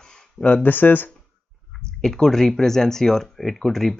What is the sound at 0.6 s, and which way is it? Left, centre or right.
Speech, left.